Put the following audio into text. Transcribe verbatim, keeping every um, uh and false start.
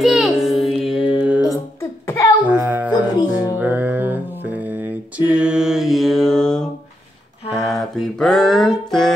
This is the power Happy birthday to you. Happy birthday.